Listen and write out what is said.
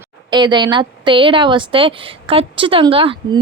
ఏదైనా తేడా వస్తే ఖచ్చితంగా.